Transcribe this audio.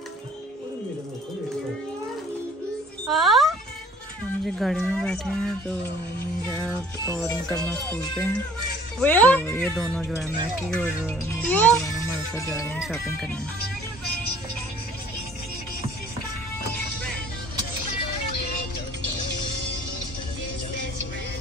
हाँ, हम जी गाड़ी में बैठे हैं तो मीरा और मुकरमा स्कूल पे हैं, तो ये दोनों जो है मैकी और मीरा जो है ना हमारे साथ जा रहे हैं शॉपिंग करने।